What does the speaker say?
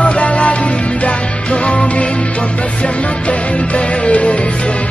Toda la vida, no me importa si no te intereso.